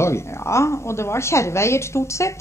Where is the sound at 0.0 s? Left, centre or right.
Left.